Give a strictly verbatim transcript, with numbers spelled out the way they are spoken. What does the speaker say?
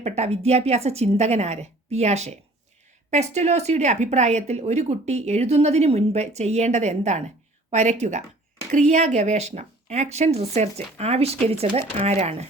പ്പെട്ട വിദ്യാഭ്യാസ ചിന്തകനാര്? പിയാഷെ. പെസ്റ്റലോസിയുടെ അഭിപ്രായത്തിൽ ഒരു കുട്ടി എഴുതുന്നതിന് മുൻപ് ചെയ്യേണ്ടത് എന്താണ്? വരയ്ക്കുക. ക്രിയാ ഗവേഷണം, ആക്ഷൻ റിസർച്ച് ആവിഷ്കരിച്ചത് ആരാണ്?